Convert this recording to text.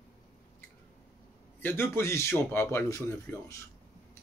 Il y a deux positions par rapport à la notion d'influence.